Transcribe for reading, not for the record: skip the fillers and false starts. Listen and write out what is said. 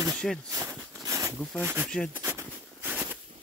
The sheds. Go find some sheds.